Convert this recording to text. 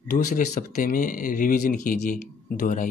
दूसरे सप्ताह में रिवीजन कीजिए, दोहराइए।